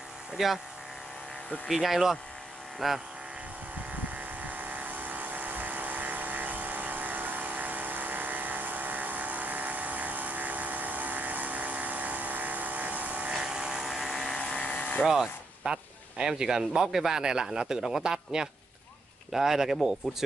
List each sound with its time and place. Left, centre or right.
0.4 s speech: centre
1.7 s speech: centre
4.4 s vehicle: right
13.4 s vehicle: centre
14.5 s a sound: left
15.0 s speech: centre